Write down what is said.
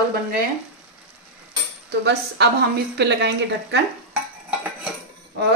बन गए हैं। तो बस अब हम इस पे लगाएंगे ढक्कन और।